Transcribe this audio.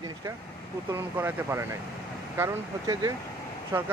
জিনিসটা উত্তোলন করাতে পারে নাই। কারণ হচ্ছে যে সরকার।